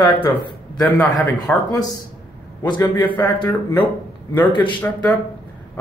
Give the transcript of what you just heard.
Fact of them not having Harkless was going to be a factor. Nope. Nurkic stepped up.